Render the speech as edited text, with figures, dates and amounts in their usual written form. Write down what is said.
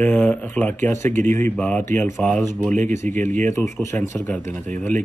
अखलाकियात से गिरी हुई बात या अल्फाज बोले किसी के लिए तो उसको सेंसर कर देना चाहिए था।